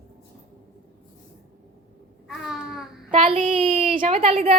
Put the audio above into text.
তালি, সবাই তালি দাও।